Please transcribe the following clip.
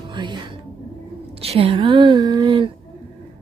Ayan. Charan!